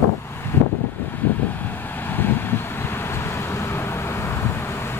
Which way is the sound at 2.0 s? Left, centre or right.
Left.